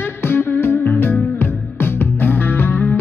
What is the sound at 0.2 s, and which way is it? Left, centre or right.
Music, left.